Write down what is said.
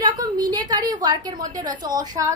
এরকম মিনেকারি ওয়ার্কের মধ্যে রয়েছে। অসাধারণ।